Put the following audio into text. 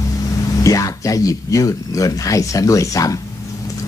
อยากจะหยิบยื่นเงินให้ซะด้วยซ้ำ